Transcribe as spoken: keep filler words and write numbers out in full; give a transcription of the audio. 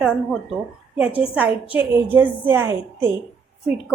Turn होतो. याचे साईडचे एजेस जे आहेत ते फिट.